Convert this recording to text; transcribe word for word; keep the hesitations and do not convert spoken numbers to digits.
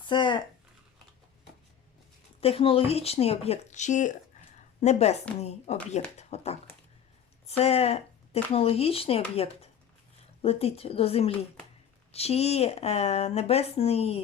Це технологічний об'єкт чи небесний об'єкт? Отак. Це технологічний об'єкт летить до Землі, чи е, небесний.